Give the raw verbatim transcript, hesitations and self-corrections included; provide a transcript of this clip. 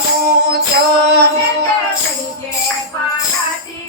ઊંચો. મેં તો તુજે પારાથી.